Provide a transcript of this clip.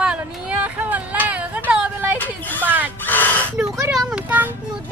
าทแล้วเนี่ยแค่วันแรกก็โดนไปเลย40 บาท หนูก็โดนเหมือนกัน หนู